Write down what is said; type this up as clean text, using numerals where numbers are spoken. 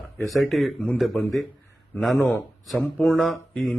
SIT ಮುಂದೆ ಬಂದು ನಾನು ಸಂಪೂರ್ಣ ಈ.